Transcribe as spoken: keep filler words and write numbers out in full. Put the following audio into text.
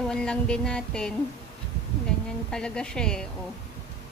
Iwan lang din natin. Ganyan talaga siya eh. Oh.